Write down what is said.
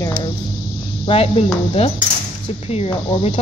Nerve, right below the superior orbital.